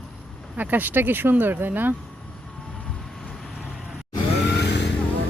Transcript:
আকাশটা কি সুন্দর, তাই না?